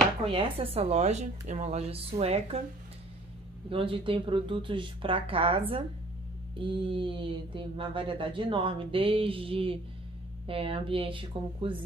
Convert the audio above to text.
Já conhece essa loja, é uma loja sueca, onde tem produtos para casa e tem uma variedade enorme, desde ambiente como cozinha.